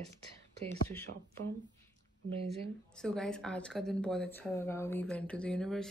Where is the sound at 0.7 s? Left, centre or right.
Centre.